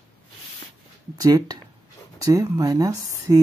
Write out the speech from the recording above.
Z J minus C.